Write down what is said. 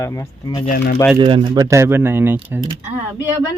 મસ્ત મજાના બાજરાના બધા બનાવી નાખ્યા છે. હા, બે.